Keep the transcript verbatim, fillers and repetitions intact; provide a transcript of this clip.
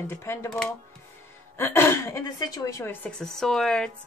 Dependable. In the situation, we have Six of Swords.